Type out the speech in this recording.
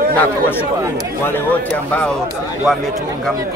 Na kuwashukuru wale wote ambao wametuunga mkono.